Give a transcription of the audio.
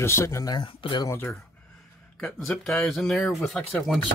Just sitting in there, but the other ones are got zip ties in there with, like I said, one.